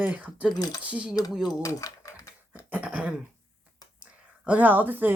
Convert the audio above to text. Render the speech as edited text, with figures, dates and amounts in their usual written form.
갑자기 치시냐고요. 자, 어땠어요?